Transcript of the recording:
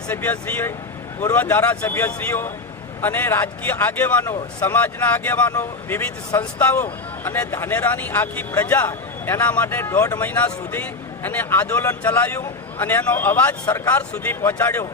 સભ્યશ્રી, પૂર્વ ધારાસભ્યશ્રીઓ અને રાજકીય આગેવાનો, સમાજના આગેવાનો, વિવિધ સંસ્થાઓ અને ધાનેરાની આખી પ્રજા એના માટે 1.5 મહિના સુધી એને આંદોલન ચલાવ્યું અને એનો અવાજ સરકાર સુધી પહોંચાડ્યો.